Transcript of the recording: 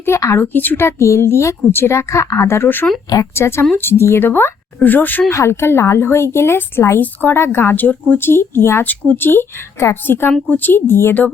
আরও কিছুটা তেল দিয়ে কুচে রাখা আদা রসুন 1 চা চামচ দিয়ে দেবো। রসুন হালকা লাল হয়ে গেলে স্লাইস করা গাজর কুচি, পেঁয়াজ কুচি, ক্যাপসিকাম কুচি দিয়ে দেবো।